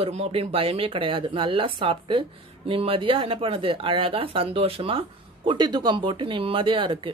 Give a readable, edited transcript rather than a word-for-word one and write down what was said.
வருமோ அப்படின்னு பயமே கிடையாது. நல்லா சாப்பிட்டு நிம்மதியா என்ன பண்ணுது, அழகா சந்தோஷமா குட்டி தூக்கம் போட்டு நிம்மதியா இருக்கு.